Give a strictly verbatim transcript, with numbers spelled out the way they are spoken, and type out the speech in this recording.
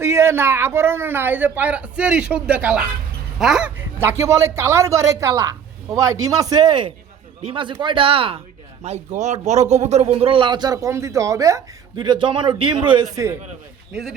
ইয়ে না, আবরণ না, এই যে পায়রা চেরি সদ্যা কালা, হ্যাঁ, যাকে বলে কালার ঘরে কালা। ও ভাই, ডিম আছে? ডিম আছে কয়টা? মাই গড, বড় কবুতর বন্ধুরা, লালচার কম দিতে হবে। দুইটা জমানো ডিম রয়েছে নিজে।